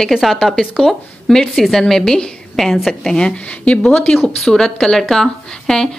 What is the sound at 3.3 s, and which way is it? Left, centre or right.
Speech, left.